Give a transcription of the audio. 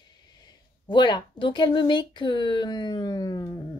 Voilà, donc elle me met que...